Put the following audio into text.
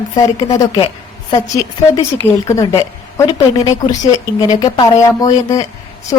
സംസാരിക്കുന്നതൊക്കെ സച്ചി ശ്രദ്ധിച്ചു കേൾക്കുന്നുണ്ട്. ഒരു പെണ്ണിനെ കുറിച്ച് ഇങ്ങനെയൊക്കെ പറയാമോ എന്ന്.